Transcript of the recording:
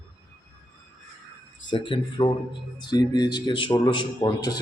Second floor 3 BHK 1650।